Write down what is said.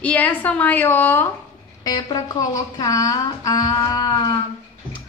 E essa maior é pra colocar a